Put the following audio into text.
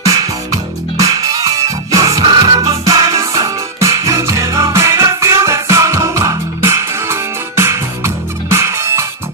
Your smile must find the sun. You generate a feel that's on the one.